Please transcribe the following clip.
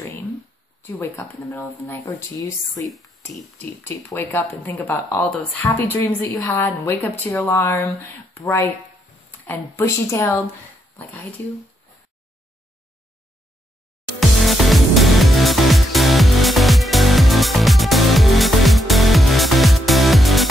Dream? Do you wake up in the middle of the night, or do you sleep deep, deep, deep? Wake up and think about all those happy dreams that you had and wake up to your alarm bright and bushy-tailed like I do?